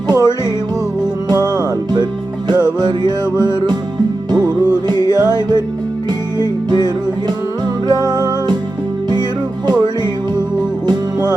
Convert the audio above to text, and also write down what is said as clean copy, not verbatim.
பொழிவு உம்மால் பெற்றவர் எவரும் உறுதியாய் வெற்றியை பெறுகின்றார். திருப்பொழிவு உம்மால்.